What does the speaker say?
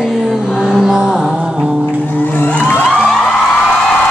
Long.